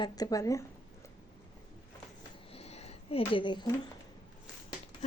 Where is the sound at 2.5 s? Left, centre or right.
Left.